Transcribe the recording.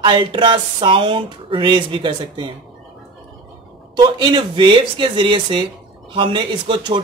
Ultrasound raise भी कर सकते हैं। तो इन वेव्स के ज़रिए से हमने इसको छोटे।